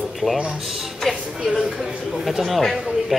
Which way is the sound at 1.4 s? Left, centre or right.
Centre.